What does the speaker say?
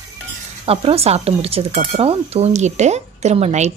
அப்புறம் சாப்பிட்டு முடிச்சதுக்கப்புறம் தூங்கிட்டு திரும்ப நைட்.